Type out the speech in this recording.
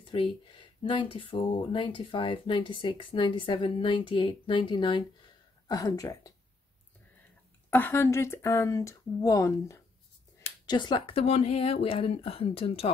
93, 94, 95, 96, 97, 98, 99, 100. 101. Just like the one here, we add an 100 on top.